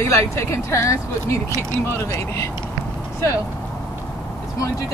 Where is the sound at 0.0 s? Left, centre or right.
Left.